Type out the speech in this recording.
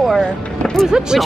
Oh, is that Which